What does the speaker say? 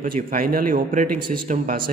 પછી finally operating system પાસે.